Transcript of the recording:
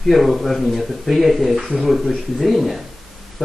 Первое упражнение – это приятие чужой точки зрения.